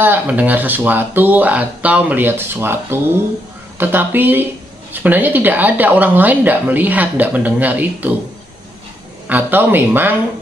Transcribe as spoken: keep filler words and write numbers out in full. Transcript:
mendengar sesuatu atau melihat sesuatu, tetapi sebenarnya tidak ada orang lain tidak melihat, tidak mendengar itu. Atau memang